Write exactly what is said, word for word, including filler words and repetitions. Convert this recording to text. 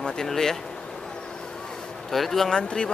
Matiin dulu ya. Toilet juga ngantri, Bang.